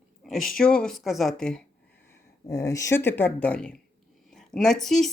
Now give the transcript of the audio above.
Що сказати, що тепер далі? На цій